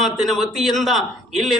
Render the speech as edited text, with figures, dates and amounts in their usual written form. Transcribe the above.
ಜಮಾತಿನ ವತಿಯಿಂದ ಇಲ್ಲಿ.